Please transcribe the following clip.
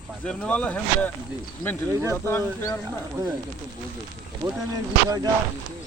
যেমনি ভালো হেমনে মেনটেন। হোটেলের বিষয়টা।